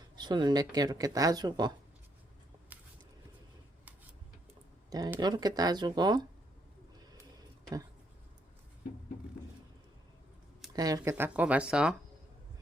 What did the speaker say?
순을 몇 개 이렇게 따주고, 자, 이렇게 따주고, 자, 이렇게 딱 꼽아서.